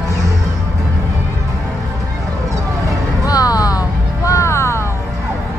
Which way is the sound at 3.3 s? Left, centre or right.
Left.